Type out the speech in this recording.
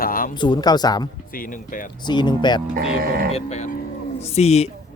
3 093 418 418 4678 4